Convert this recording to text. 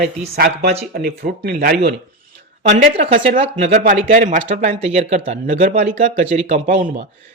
રહેતી શાકભાજી અને ફ્રૂટની લારીઓને અન્યત્ર ખસેડવા નગરપાલિકાએ માસ્ટર પ્લાન તૈયાર કરતા નગરપાલિકા કચેરી કમ્પાઉન્ડમાં.